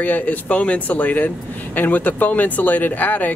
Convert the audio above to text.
Area is foam insulated, and with the foam insulated attic,